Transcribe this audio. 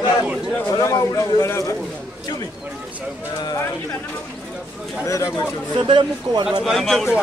Semberemuko wano.